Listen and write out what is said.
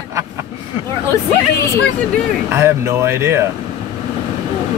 Or OCD. What is this person doing? I have no idea.